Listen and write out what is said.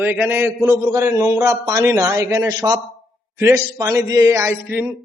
তো এখানে কোনো প্রকারের নোংরা পানি না, এখানে সব ফ্রেশ পানি দিয়ে এই আইসক্রিম।